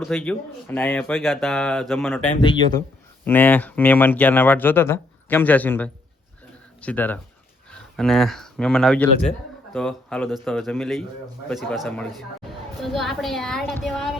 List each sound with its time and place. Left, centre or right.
0.0 s speech: centre
2.4 s speech: centre